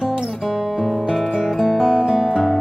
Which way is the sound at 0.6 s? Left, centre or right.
Centre.